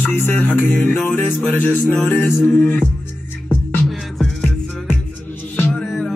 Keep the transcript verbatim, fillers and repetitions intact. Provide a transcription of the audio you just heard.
She said, how can you notice? But I just noticed.